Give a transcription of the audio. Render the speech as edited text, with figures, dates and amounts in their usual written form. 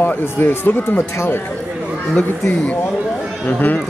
What is this? Look at the metallic. Look at the.